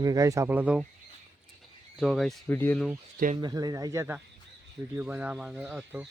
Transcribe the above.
Guys, આપણે તો જો ગાઈસ, વિડીયોનું સ્ટેન્ડ લઈને આવી ગયા હતા, વિડીયો બનાવવા માંગે હતો.